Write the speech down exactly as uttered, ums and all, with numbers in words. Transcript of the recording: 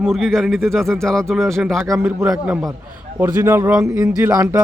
মুরগির গাড়ি নিতে চাচ্ছেন, তারা চলে আসেন ঢাকা মিরপুর এক নাম্বার। অরিজিনাল রং, ইঞ্জিল আনটা।